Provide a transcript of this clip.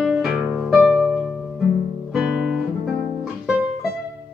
(no speech)